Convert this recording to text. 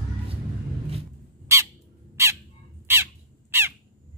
(no speech)